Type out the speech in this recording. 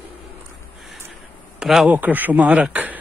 Pravo kroz šumarak.